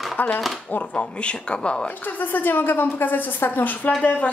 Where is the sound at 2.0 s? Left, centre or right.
Left.